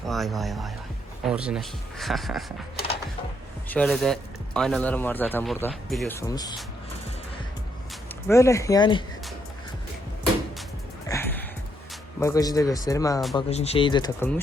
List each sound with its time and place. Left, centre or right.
0.1 s speech: centre
2.7 s music: left
3.7 s speech: centre
8.3 s speech: centre
11.1 s music: centre
12.2 s speech: centre